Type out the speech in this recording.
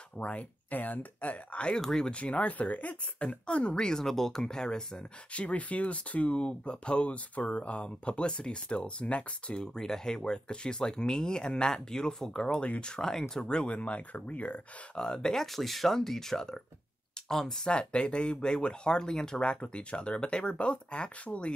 Right? And I agree with Jean Arthur. It's an unreasonable comparison. She refused to pose for publicity stills next to Rita Hayworth because she's like, me and that beautiful girl, are you trying to ruin my career? They actually shunned each other on set. They would hardly interact with each other, but they were both actually